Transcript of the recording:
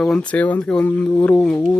ಒಂದು ಸೇವಂತಿಗೆ, ಒಂದು ಊರು.